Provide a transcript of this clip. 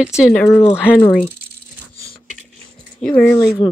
It's in Earl Henry. You barely even.